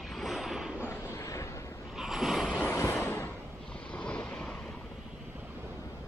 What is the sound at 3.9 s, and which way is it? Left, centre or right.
Vehicle, centre.